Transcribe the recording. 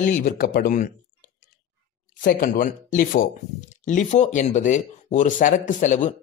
விற்கப்படும். Second one LIFO. LIFO என்பது ஒரு சரக்கு செலவு.